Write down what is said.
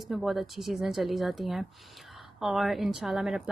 इसमें बहुत अच्छी चीज़ें चली जाती हैं। और इंशाल्लाह मेरा।